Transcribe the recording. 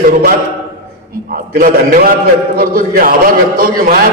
स्वरूपात तिला धन्यवाद व्यक्त करतो, तिचे आभार व्यक्त की माया.